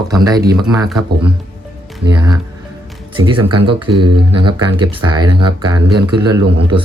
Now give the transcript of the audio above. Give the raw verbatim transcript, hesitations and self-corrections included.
ทำได้ดีมากๆครับผม เนี่ยฮะ สิ่งที่สำคัญก็คือนะครับการเก็บสายนะครับ การเลื่อนขึ้นเลื่อนลงของตัว